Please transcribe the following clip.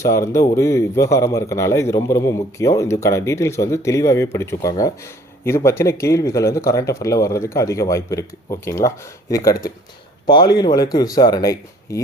சார்ந்த ஒரு விவகாரமாக இருக்கனால இது ரொம்ப ரொம்ப முக்கியம். இதுக்கான டீட்டெயில்ஸ் வந்து தெளிவாகவே படிச்சுக்கோங்க. இது பற்றின கேள்விகள் வந்து கரண்ட் அஃபேரில் வர்றதுக்கு அதிக வாய்ப்பு இருக்குது. ஓகேங்களா? இதுக்கு அடுத்து பாலியல் வழக்கு விசாரணை.